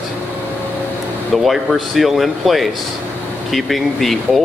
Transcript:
The wiper seal in place, keeping the